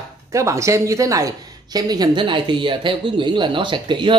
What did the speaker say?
Các bạn xem như thế này, xem trên hình thế này thì theo Quý Nguyễn là nó sẽ kỹ hơn.